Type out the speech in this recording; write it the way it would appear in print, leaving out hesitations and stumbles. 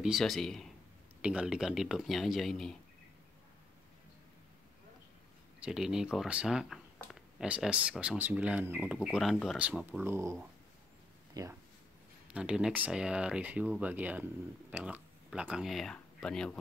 Bisa sih, tinggal diganti dopnya aja ini. Jadi ini Corsa SS09 untuk ukuran 250 ya. Nanti next saya review bagian pelek belakangnya ya, bannya.